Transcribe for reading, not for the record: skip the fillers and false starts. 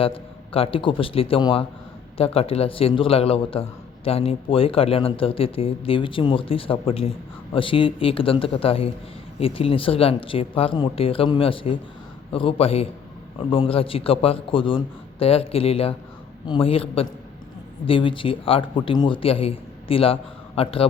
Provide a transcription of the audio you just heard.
काठी खुपसली तेव्हा त्या काठीला सेंदूर लागला होता. त्याने पोळे काढल्यानंतर तेथे देवीची मूर्ती सापडली, अशी एक दंतकथा आहे. येथील निसर्गाचे फार मोठे रम्य असे रूप आहे. डोंगराची कपार खोदून तयार केलेल्या महिरपत देवीची 8 फुटी मूर्ती आहे. तिला 18.